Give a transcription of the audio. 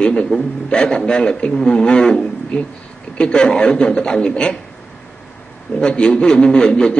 Này cũng trở thành ra là cái nguồn, cái cơ hội để cho người ta tạo nghiệp ác. Người ta chịu, ví dụ như bây giờ.